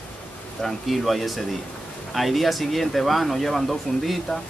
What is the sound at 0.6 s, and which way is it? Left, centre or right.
A man's voice, centre.